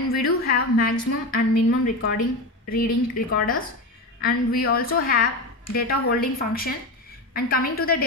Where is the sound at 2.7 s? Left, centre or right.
Left.